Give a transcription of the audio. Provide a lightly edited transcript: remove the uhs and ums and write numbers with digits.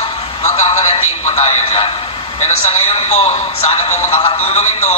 Makakarating po tayo dyan. Pero sa ngayon po, sana po makakatulong ito.